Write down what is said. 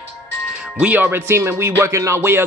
We are a team and we working our way.